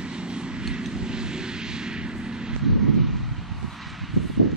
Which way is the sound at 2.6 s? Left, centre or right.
Centre.